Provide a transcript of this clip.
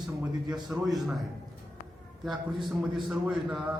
संबंधित ज्या सर्व योजना आहेत, त्या आकृती संबंधित सर्व योजना.